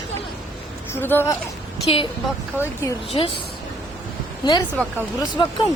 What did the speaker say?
Şuradaki bakkala gireceğiz. Neresi bakkal? Burası bakkal mı?